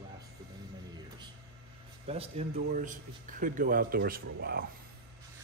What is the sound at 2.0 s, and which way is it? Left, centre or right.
Speech, centre.